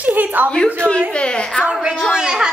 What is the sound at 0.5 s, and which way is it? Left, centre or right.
A woman's voice, left.